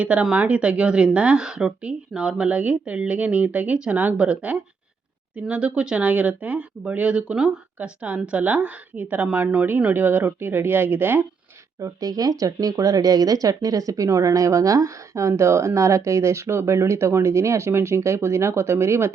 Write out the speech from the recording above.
ಈ ಥರ ಮಾಡಿ ತೆಗಿಯೋದ್ರಿಂದ ರೊಟ್ಟಿ ನಾರ್ಮಲಾಗಿ ತೆಳ್ಳಗೆ ನೀಟಾಗಿ ಚೆನ್ನಾಗಿ ಬರುತ್ತೆ. ತಿನ್ನೋದಕ್ಕೂ ಚೆನ್ನಾಗಿರುತ್ತೆ, ಬಳಿಯೋದಕ್ಕೂ ಕಷ್ಟ ಅನಿಸಲ್ಲ. ಈ ಥರ ಮಾಡಿ ನೋಡಿ. ನೋಡಿ, ಇವಾಗ ರೊಟ್ಟಿ ರೆಡಿಯಾಗಿದೆ. ರೊಟ್ಟಿಗೆ ಚಟ್ನಿ ಕೂಡ ರೆಡಿಯಾಗಿದೆ. ಚಟ್ನಿ ರೆಸಿಪಿ ನೋಡೋಣ ಇವಾಗ. ಒಂದು 4-5 ಎಸ್ಳು ಬೆಳ್ಳುಳ್ಳಿ ತೊಗೊಂಡಿದ್ದೀನಿ, ಹಸಿಮೆಣ್ಸಿನ್ಕಾಯಿ, ಪುದೀನ, ಕೊತ್ತಂಬರಿ ಮತ್ತು.